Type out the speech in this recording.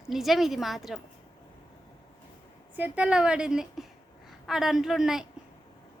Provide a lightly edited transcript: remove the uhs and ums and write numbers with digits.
నిజం ఇది మాత్రం. చెత్తలో పడింది, ఆడ అంట్లున్నాయి.